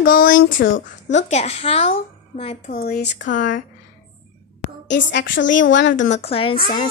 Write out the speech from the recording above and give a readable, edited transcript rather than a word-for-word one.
Going to look at how my police car is actually one of the McLaren Senna.